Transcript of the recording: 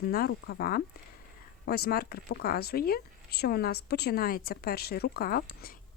На рукава. Ось маркер показує, що у нас починається перший рукав.